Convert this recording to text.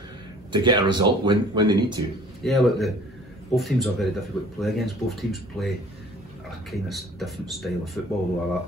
to get a result when they need to. Yeah, look, both teams are very difficult to play against. Both teams play a kind of different style of football, though.